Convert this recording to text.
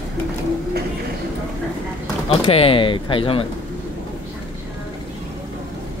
OK，开车门。